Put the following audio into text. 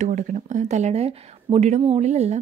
കൊടുക്കണം. തലയുടെ മുടിയുടെ മുകളിലല്ല,